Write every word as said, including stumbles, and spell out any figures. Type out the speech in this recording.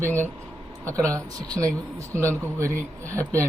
అక్కడ శిక్షణ ఇస్తున్నందుకు very happy.